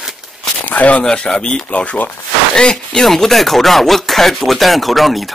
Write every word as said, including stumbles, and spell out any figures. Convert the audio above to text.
还有那傻逼老说，哎，你怎么不戴口罩？我开我戴上口罩，你。